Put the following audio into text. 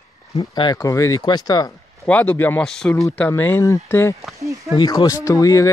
Ecco, vedi, questa qua dobbiamo assolutamente ricostruire.